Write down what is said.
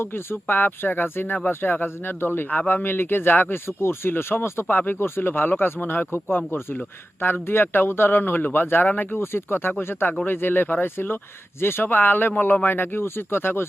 কিছু পাপ শেখ হাসিনা বা শেখ হাসিনার দলে আওয়ামী লীগে যা কিছু করছিল সমস্ত পাপই করছিল, ভালো কাজ মনে হয় খুব কম করছিল। তার দুই একটা উদাহরণ হলো, বা যারা নাকি উচিত কথা কইছে তাগরে জেলে ফেরাইছিল, যেসব আলেম ওলামায় নাকি উচিত কথা কইছিল।